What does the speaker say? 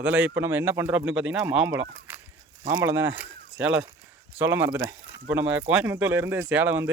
அதில் இப்போ நம்ம என்ன பண்ணுறோம் அப்படின்னு பார்த்தீங்கன்னா மாம்பழம் தானே, சேலம் சொல்ல மறந்துட்டேன். இப்போ நம்ம கோயம்புத்தூர்லேருந்து சேலம் வந்து.